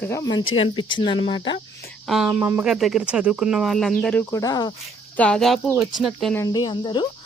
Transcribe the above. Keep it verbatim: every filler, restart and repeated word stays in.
మంచిగా అనిపించింది అనమాట. మా అమ్మగారి దగ్గర చదువుకున్న వాళ్ళందరూ కూడా దాదాపు వచ్చినట్టేనండి అందరూ.